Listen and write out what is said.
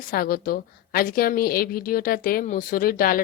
স্বাগত। আজকে আমি এই ভিডিওটাতে মুসুরির ডাল।